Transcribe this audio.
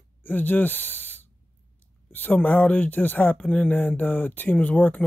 It's just some outage that's happening, and the team is working.